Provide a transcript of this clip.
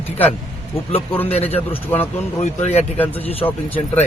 ठिकाण उपलब्ध करून देण्याच्या दृष्टिकोनातून रोहितळ या ठिकाणचं जे शॉपिंग सेंटर आहे.